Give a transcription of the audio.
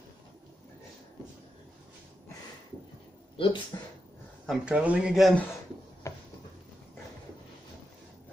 Oops, I'm traveling again.